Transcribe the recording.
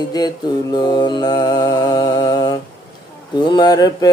যে তুলনা। তোমার।